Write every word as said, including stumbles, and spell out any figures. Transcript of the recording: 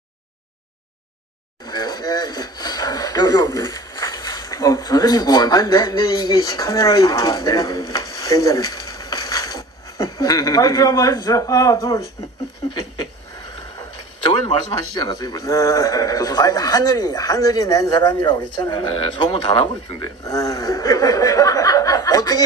예, 요, 요, 요. 어, 선생님 보안. 아니, 내, 내 이게 카메라가 이렇게 있기 때문에 괜찮아요. 파이팅 한번 해주세요. 하나, 둘. 저번에도 말씀하시지 않았어요, 벌써? 어, 아니, 하늘이, 하늘이 낸 사람이라고 그랬잖아요. 네, 소문 다 나버렸던데. 어. 어떻게.